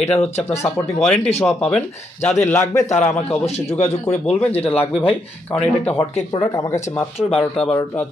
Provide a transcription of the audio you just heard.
এটা হচ্ছে আপনার সাপোর্টিং ওয়ারেন্টি সহ পাবেন। যাদের লাগবে তারা আমাকে অবশ্যই যোগাযোগ করে বলবেন যেটা লাগবে ভাই, কারণ এটা একটা হটকেক প্রোডাক্ট। আমার কাছে মাত্র 12টা।